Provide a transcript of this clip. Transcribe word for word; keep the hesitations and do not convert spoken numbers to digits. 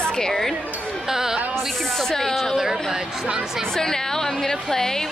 Scared. Uh, we can still so, play each other, but just not on the same. So now I'm gonna play.